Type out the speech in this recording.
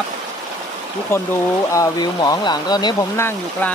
ทุกคนดูวิวหมอกหลังตอนนี้ผมนั่งอยู่กลาง